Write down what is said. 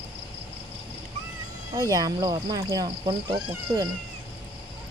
เขายามรอบมาพี่น้องฝนตกเมื่อคืน